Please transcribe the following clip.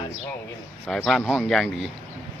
ห้องนี่ สายพานห้องอย่างดี